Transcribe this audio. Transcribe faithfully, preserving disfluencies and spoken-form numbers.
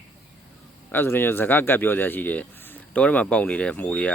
အဲ့ဆိုရင်စကားကပ်ပြောစရာရှိတယ်တောထဲမှာပေါက်နေတဲ့မှိုတွေက။